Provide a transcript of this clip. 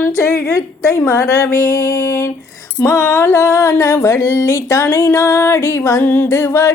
செழுத்தை மறவேன். மாலான வள்ளி தனை நாடி வந்து.